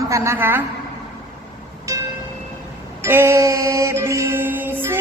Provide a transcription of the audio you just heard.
กันนะคะ A B C.